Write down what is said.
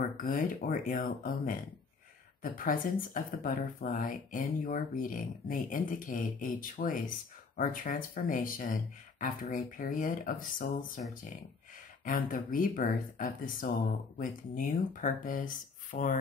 Good or ill omen. The presence of the butterfly in your reading may indicate a choice or transformation after a period of soul searching and the rebirth of the soul with new purpose, form.